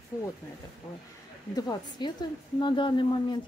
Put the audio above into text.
Плотное такое. Два цвета на данный момент.